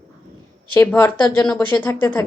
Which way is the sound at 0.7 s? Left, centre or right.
Centre.